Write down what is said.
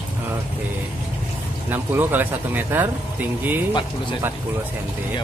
Oke. 60 kali 1 meter, tinggi 40 cm.